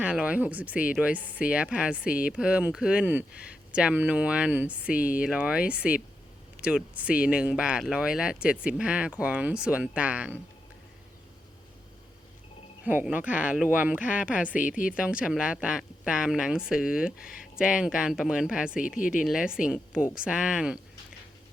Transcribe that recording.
2564 โดยเสียภาษีเพิ่มขึ้นจำนวน 410.41 บาทร้อยละ 75 ของส่วนต่าง 6 เนาะค่ะ รวมค่าภาษีที่ต้องชำระตามหนังสือ แจ้งการประเมินภาษีที่ดินและสิ่งปลูกสร้าง